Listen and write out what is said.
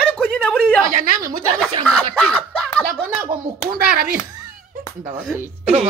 Ariko nyine buriya. Oya, namwe mujye mushyira mu gaciro. Yago ntabwo mukunda, arabi ndababeshya.